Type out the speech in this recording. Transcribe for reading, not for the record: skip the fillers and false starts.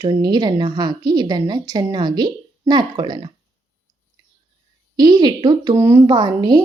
ನೀರನ್ನು ಹಾಕಿ ಇದನ್ನು ಚೆನ್ನಾಗಿ ನಾದ್ಕೊಳ್ಳೋಣ. ಈ ಹಿಟ್ಟು ತುಂಬಾ.